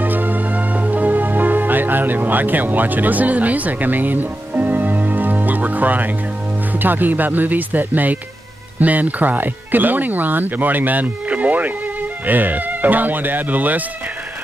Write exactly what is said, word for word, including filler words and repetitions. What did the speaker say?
I, I don't even want I can't watch anymore. Listen to the music. I mean, We were crying. We're talking about movies that make men cry. Good Hello? morning, Ron. Good morning, men. Good morning. Yeah. You got one to add to the list?